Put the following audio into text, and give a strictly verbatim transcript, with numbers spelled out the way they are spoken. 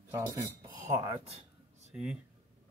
Coffee pot. See?